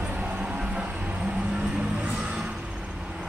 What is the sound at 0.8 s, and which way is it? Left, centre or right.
Music, centre.